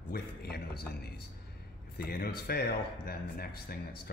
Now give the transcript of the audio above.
with anodes in these. If the anodes fail, then the next thing that